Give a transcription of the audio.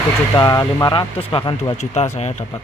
1.500.000 bahkan 2 juta saya dapat.